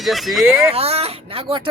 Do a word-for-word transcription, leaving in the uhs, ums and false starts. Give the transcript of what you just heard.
જશે. હા, ના ગોઠ.